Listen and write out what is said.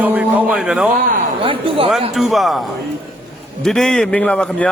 ကောင်းပါလေဗျာနော်။ 1 2 ပါ။ 1 2 ပါ။ ဒေးဒေးရေ မင်္ဂလာပါခင်ဗျာ။